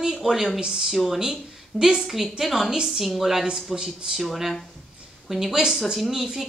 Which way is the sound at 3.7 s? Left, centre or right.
Centre.